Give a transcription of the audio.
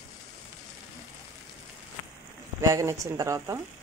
వేగనిచ్చిన తర్వాత.